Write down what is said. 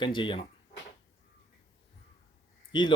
ചെയ്യണം. ഈ.